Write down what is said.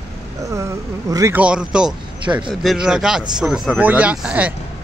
Un ricordo del ragazzo. Quello è stato gravissimo.